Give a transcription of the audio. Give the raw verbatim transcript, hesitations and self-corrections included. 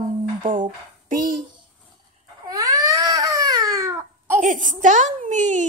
Bumblebee. It stung me.